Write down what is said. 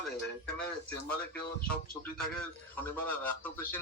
এখানে চেম্বারে কেউ সব ছুটি থাকে শনিবার, আর এত পেশেন্ট।